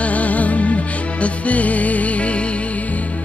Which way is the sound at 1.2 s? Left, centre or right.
Left.